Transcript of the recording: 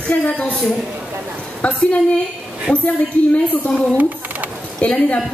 Très attention, parce qu'une année, on sert des Quilmes au Tango Roots, et l'année d'après,